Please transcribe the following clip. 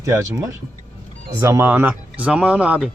İhtiyacım var? Zamana. Zamana abi.